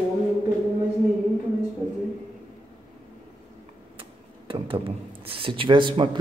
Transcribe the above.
O homem não pegou mais nenhum pra nós fazer. Então tá bom. Se tivesse uma.